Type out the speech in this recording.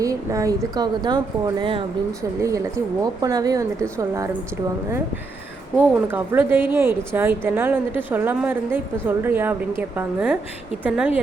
நான் இதுக்காக தான் போனேன் அப்படின்னு சொல்லி எல்லாத்தையும் ஓப்பனாகவே வந்துட்டு சொல்ல ஆரம்பிச்சிடுவாங்க. ஓ, உனக்கு அவ்வளோ தைரியம் ஆயிடுச்சா, இத்தனை நாள் வந்துட்டு சொல்லாமல் இருந்தே இப்போ சொல்கிறியா அப்படின்னு கேட்பாங்க. இத்தனை நாள்.